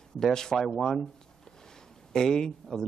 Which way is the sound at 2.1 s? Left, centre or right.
Centre.